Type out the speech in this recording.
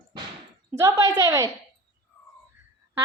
झोपायचंय बाई.